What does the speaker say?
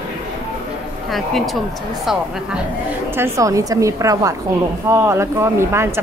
ทางขึ้นชมชั้น2นะคะ ชั้น2นี้จะมีประวัติของหลวงพ่อแล้วก็มีบ้านจ